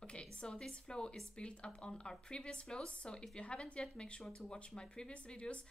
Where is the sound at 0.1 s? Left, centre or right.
Centre.